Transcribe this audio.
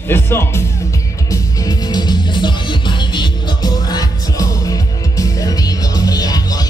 Eso. Soy un maldito borracho, perdido, briago.